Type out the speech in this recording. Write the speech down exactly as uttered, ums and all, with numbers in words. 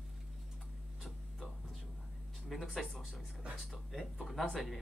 ちょっとどうしようかな。ちょっと面倒くさい質問してもいいですかね。ちょっとえ僕何歳に見え